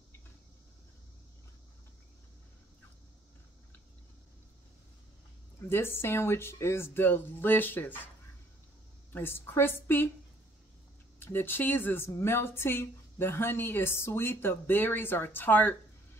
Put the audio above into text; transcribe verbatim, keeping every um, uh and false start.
This sandwich is delicious. It's crispy. The cheese is melty. The honey is sweet. The berries are tart.